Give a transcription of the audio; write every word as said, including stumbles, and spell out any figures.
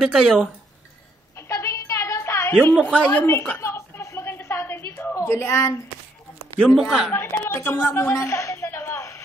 Kayo. Tabi nga daw tayo. Yung mukha, yung mukha. Mas maganda sa atin dito. Julian. Yung mukha. Teka Pakita mo kasi mas maganda nga muna. sa atin dalawa.